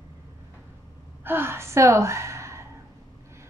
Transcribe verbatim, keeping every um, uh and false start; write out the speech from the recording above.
So.